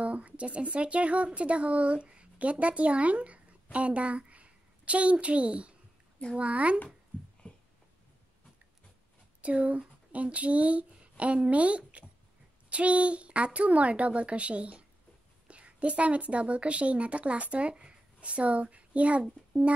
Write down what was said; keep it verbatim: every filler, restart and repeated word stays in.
Just insert your hook to the hole, get that yarn, and uh, chain three. One, two, and three, and make three, uh, two more double crochet. This time it's double crochet, not a cluster. So you have